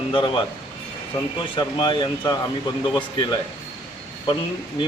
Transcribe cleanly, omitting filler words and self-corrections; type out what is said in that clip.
संदर्भात संतोष शर्मा यांचा आम्ही बंदोबस्त केला आहे, पण मी.